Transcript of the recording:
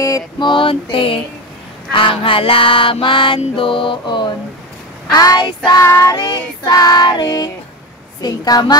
Munti, ang halaman doon ay sari-sari. Singkama.